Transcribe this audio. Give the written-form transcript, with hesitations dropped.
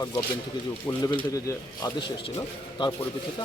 Government থেকে যে উপর লেভেল থেকে যে আদেশ এসেছিল তার পরিপ্রেক্ষিতে।